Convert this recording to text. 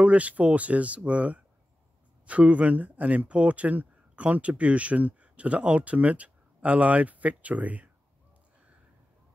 Polish forces were proven an important contribution to the ultimate Allied victory.